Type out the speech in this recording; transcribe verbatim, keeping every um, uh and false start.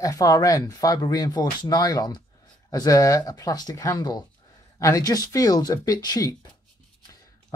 F R N, fiber reinforced nylon, as a, a plastic handle, and it just feels a bit cheap.